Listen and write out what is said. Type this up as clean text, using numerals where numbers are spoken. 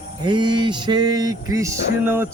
এই সেই কৃষ্ণ।